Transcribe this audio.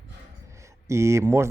І можна.